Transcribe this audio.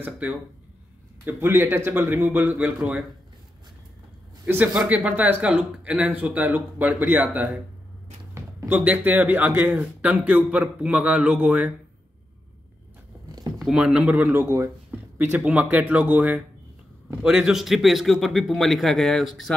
सकते हो। ये fully attachable removable Velcro है। इससे फर्क ये पड़ता है, इसका लुक एनहेंस होता है, लुक बढ़िया आता है। तो अब देखते हैं अभी आगे टंग के ऊपर पूमा का लोगो है, पूमा नंबर 1 लोगो है, पीछे पूमा कैट लोगो है, और ये जो स्ट्रिप है इसके ऊपर भी पूमा लिखा गया है। उसके साथ।